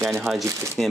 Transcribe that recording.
يعني هاي جبت اثنين.